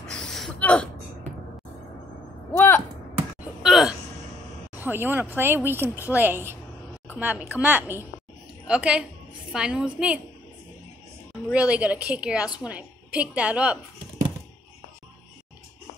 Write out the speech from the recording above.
Ugh. What? Ugh. Oh, you wanna play? We can play. Come at me, come at me. Okay, fine with me. I'm really gonna kick your ass when I pick that up.